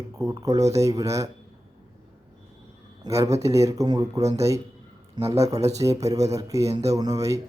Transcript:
உட்கொள்வதை விட கர்ப்பத்தில் இருக்கும் குழந்தை நல்ல வளர்ச்சியை பெறுவதற்கு எந்த உணவை.